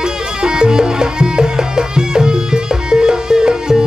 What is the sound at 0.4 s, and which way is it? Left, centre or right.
Music, centre.